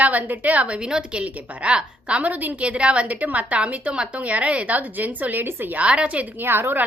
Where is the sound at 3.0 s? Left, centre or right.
Right.